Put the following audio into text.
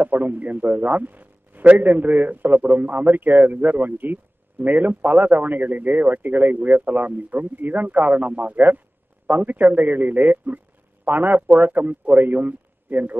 படும் என்பதுதான். ஃபெட் என்று சொல்லப்படும் அமெரிக்க ரிசர்வ் வங்கி மேலும் பல தவணைகளிலே வட்டிகளை உயர்த்தலாம் என்றும், இதன் காரணமாக பங்குச் சந்தைகளிலே பண புழக்கம் குறையும் என்றும்.